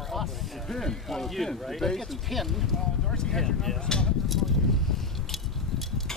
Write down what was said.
The pin. Well, the pin. You, right? The base It's pinned. Darcy has your number, so I'll have her call you.